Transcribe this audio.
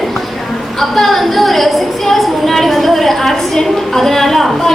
அப்பா வந்து ஒரு 6 இயர்ஸ் முன்னாடி வந்து ஒரு ஆக்சிடென்ட், அதனால் அப்பா.